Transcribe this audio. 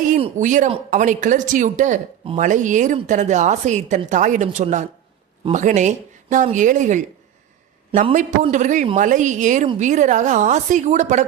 மலையின் உயரம் அவனை கிளர்ச்சியூட்ட மலை ஏறும் தனது ஆசையை தன் தாயிடம் சொன்னான். மகனே, நாம் ஏழைகள். நம்மை போன்றவர்கள் மலை ஏறும் வீரராக ஆசை கூட.